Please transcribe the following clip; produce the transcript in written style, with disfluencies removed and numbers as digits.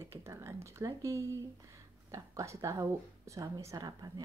Kita lanjut lagi. Kita kasih tahu suami sarapannya.